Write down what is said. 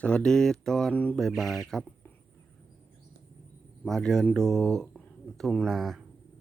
สวัสดีตอนบ่ายๆครับ มาเดินดู ทุ่งนา